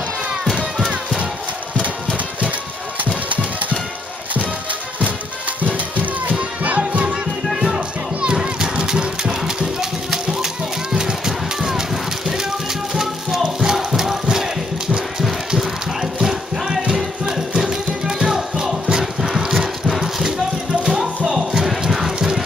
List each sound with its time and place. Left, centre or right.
0.7 s music: centre
7.5 s music: right
12.9 s music: centre
16.0 s a sound: centre
17.4 s music: centre
19.2 s rattle: centre
20.8 s music: centre
21.3 s a sound: centre